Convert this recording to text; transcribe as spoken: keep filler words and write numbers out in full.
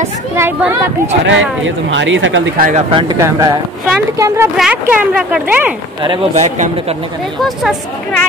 Subscriber का पीछे। अरे ये तुम्हारी शक्ल दिखाएगा, फ्रंट कैमरा है। Front camera back camera कर दे। अरे वो बैक कैमरा करने का। देखो सब्सक्राइब।